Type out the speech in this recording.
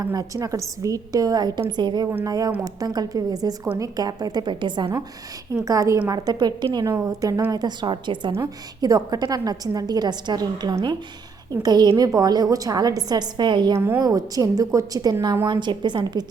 నాకు నచ్చిన అక్కడ స్వీట్ ఐటమ్స్ ఏవేవి ఉన్నాయో అవి మొత్తం కలిపి వేసేసుకొని క్యాప్ అయితే పెట్టేశాను. ఇంకా అది మడత పెట్టి నేను తినడం అయితే స్టార్ట్ చేశాను. ఇది ఒక్కటే నాకు నచ్చిందండి ఈ రెస్టారెంట్లోని. ఇంకా ఏమీ బాగాలేవు. చాలా డిసాటిస్ఫై అయ్యాము. వచ్చి ఎందుకు వచ్చి తిన్నాము అని చెప్పేసి అనిపించింది.